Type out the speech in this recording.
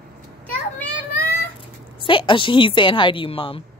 Say, oh, he's saying hi to you, Mom.